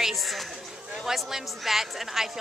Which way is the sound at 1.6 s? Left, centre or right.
Centre.